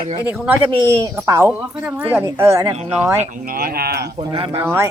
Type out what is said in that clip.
นี่ของน้อยจะมีกระเป๋า เขาทำให้ เสื้อนี่เอออันนี้ของน้อย ของน้อย คนนะ ของน้อย